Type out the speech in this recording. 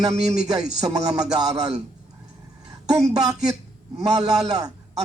Namimigay sa mga mag-aaral. Kung bakit malala.